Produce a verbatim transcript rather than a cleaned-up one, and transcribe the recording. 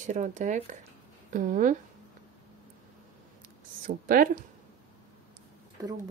Środek. Mm. Super.